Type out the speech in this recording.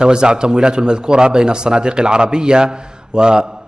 توزع التمويلات المذكورة بين الصناديق العربية.